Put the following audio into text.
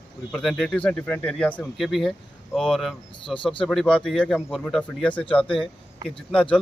Representatives हैं different area से, उनके भी हैं। और सबसे बड़ी बात यह है कि हम गवर्नमेंट ऑफ इंडिया से चाहते हैं कि जितना जल्द।